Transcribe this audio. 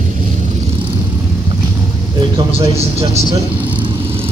Here it comes, ladies and gentlemen.